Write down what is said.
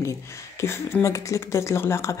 كيف ما قلت لك درت الغلاقه.